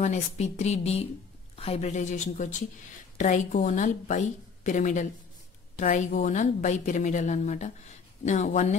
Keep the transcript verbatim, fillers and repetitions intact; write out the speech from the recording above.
One sp three D హైబ్రిడైజేషన్కి వచ్చి trigonal bipyramidal, trigonal bipyramidal అనమాట. One.